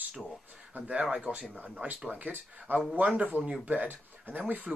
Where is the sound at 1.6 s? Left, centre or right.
Right.